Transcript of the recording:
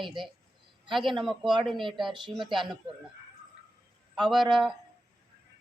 ಇದೆ. ಹಾಗೆ ನಮ್ಮ ಕೋಆರ್ಡಿನೇಟರ್ ಶ್ರೀಮತಿ ಅನ್ನಪೂರ್ಣ ಅವರ.